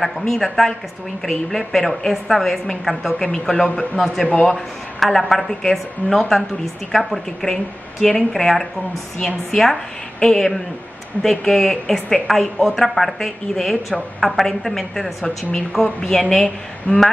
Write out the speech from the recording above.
La comida tal, que estuvo increíble, pero esta vez me encantó que Mikolov nos llevó a la parte que es no tan turística porque quieren crear conciencia de que hay otra parte, y de hecho aparentemente de Xochimilco viene más.